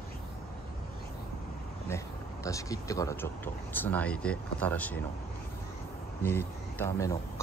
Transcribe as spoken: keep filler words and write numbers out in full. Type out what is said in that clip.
ね、出し切ってからちょっとつないで新しいのにリッター目の。